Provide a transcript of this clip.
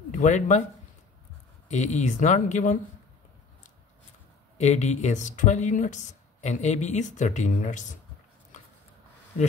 Divided by AE is not given, AD is 12 units and AB is 13 units.